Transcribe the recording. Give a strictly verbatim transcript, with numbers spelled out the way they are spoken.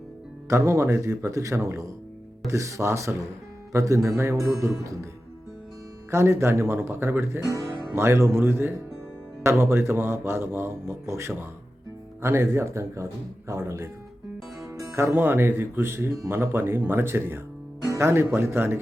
ధర్మం అనేది ప్రతి క్షణంలో, ప్రతి శ్వాసలో, ప్రతి నిర్ణయంలో దొరుకుతుంది. కానీ దాన్ని మనం పక్కన పెడితే, మాయలో మునిగితే, కర్మ ఫలితమా, పాదమా, మోక్షమా అనేది అర్థం కాదు, కావడం లేదు. కర్మ అనేది కృషి, మన పని, మన చర్య. కానీ ఫలితానికి.